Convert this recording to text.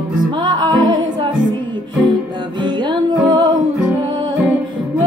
Close my eyes, I see La Vie en Rose.